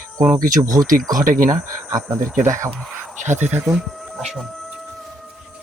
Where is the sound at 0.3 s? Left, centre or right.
Right.